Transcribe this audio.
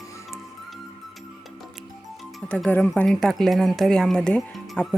आता गरम पाणी टाकल्यानंतर यामध्ये आपण